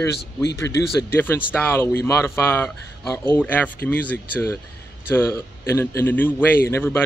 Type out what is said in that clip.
We produce a different style, or we modify our old African music to in a new way, and everybody.